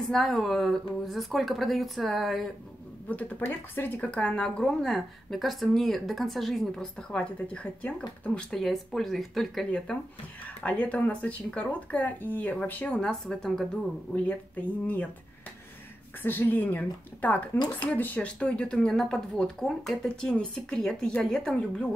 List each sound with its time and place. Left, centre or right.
0.0 s a woman's voice: centre
3.1 s speech: left
4.0 s a woman's voice: centre
9.7 s speech: centre
13.1 s a woman's voice: centre
14.1 s speech: centre
16.2 s speech: left